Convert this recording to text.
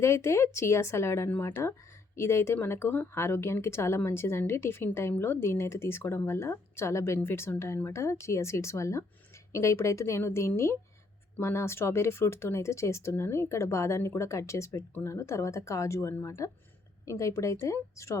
ఇదైతే chia salad అనమాట. ఇదైతే మనకు ఆరోగ్యానికి చాలా మంచిదండి. టిఫిన్ టైంలో దీన్ని అయితే తీసుకోవడం వల్ల చాలా బెనిఫిట్స్ ఉంటాయన్నమాట చియా సీడ్స్ వల్ల. ఇంకా ఇప్పుడైతే నేను దీన్ని మన స్ట్రాబెర్రీ ఫ్రూట్తోనైతే చేస్తున్నాను. ఇక్కడ బాదాన్ని కూడా కట్ చేసి పెట్టుకున్నాను. తర్వాత కాజు అనమాట. ఇంకా ఇప్పుడైతే